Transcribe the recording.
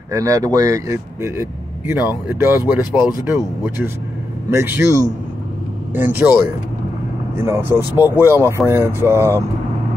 And that the way it you know, it does what it's supposed to do, which is makes you enjoy it. You know, so smoke well, my friends.